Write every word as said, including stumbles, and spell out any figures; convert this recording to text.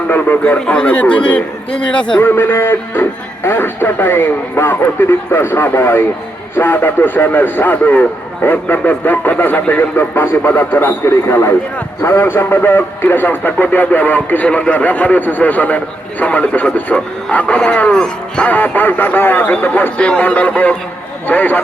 মন্ডলভোগের অনুকূলে। দুই মিনিট আছে। দুই minute extra time বা অতিরিক্ত সময়। সাদাত হোসেনের সাধু অত্যন্ত দক্ষতার সাথে কিন্তু বাঁশি বাজাচ্ছেন আজকের এই খেলায়। সাধারণ সম্পাদক ক্রীড়া সংস্থা কটিয়াদি এবং কিশোরগঞ্জ রেফারি অ্যাসোসিয়েশনের সম্মানিত সদস্য। আক্রমণ, তারা পাল্টা কিন্তু পশ্চিম মন্ডলভোগ সেই।